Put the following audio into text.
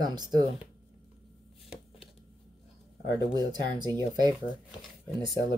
Comes through. Or the wheel turns in your favor in the celebration.